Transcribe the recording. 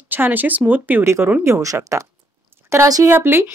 छान अशी smooth puree करून घेऊ शकता. तर अशी ही आपली.